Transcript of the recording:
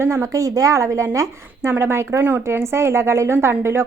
നമുക്ക് ഇതേ അളവിൽ തന്നെ നമ്മുടെ മൈക്രോ ന്യൂട്രിയൻസ് ഇലകളിലും തണ്ടിലും.